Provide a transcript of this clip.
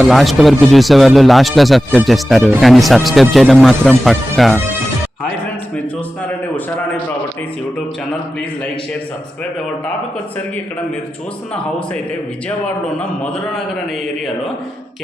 Last వరకు చూసే వాళ్ళు లాస్ట్ లో సబ్స్క్రైబ్ చేస్తారు, కానీ సబ్స్క్రైబ్ చేయడం మాత్రం పక్కా. హాయ్ ఫ్రెండ్స్, మీరు చూస్తున్నారండి Usharani properties YouTube channel. Please like, share, subscribe. Our topic వచ్చేసరికి ఇక్కడ మీరు చూస్తున్న హౌస్ అయితే విజయవాడలో ఉన్న మధురనగర్ అనే ఏరియాలో.